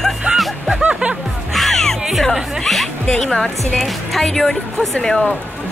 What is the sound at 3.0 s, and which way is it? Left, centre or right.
Speech, left.